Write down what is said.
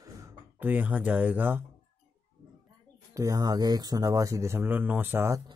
तो यहाँ जाएगा, तो यहाँ आ गया 189.97।